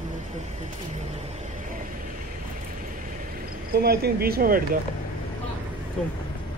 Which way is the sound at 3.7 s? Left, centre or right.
Right.